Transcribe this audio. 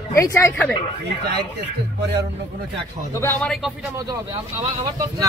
এই চাই খাবেন? এই চায়ের টেস্টের পরে আর অন্য কোনো চা খাওয়া যাবে। তবে আমার এই কফিটা মজা হবে। আমার তরফ।